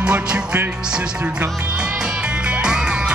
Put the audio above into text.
What your big sister done.